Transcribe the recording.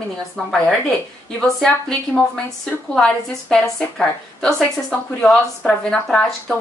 Meninas, não vai arder. E você aplica em movimentos circulares e espera secar. Então eu sei que vocês estão curiosos pra ver na prática, então